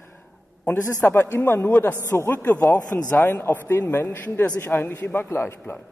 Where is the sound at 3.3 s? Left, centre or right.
Left.